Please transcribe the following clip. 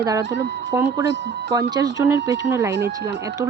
দাঁড়াতে হলো। কম করে 50 জনের পেছনে লাইনে ছিলাম, এত।